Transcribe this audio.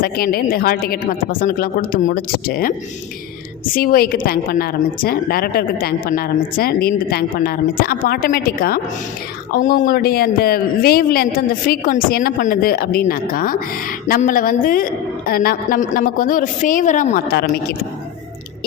Second இந்த hall ticket மற்ற பசங்களுக்கெல்லாம் கொடுத்து முடிச்சுட்டு சிஓஐக்கு thank பண்ண ஆரம்பித்தேன், டேரக்டருக்கு thank பண்ண ஆரம்பித்தேன், டீனுக்கு thank பண்ண ஆரம்பித்தேன். அப்போ ஆட்டோமேட்டிக்காக அவங்கவுங்களுடைய அந்த வேவ் லென்த், அந்த ஃப்ரீக்வன்சி என்ன பண்ணுது அப்படின்னாக்கா, நம்மளை வந்து நமக்கு வந்து ஒரு ஃபேவராக மாற்ற ஆரம்பிக்குது.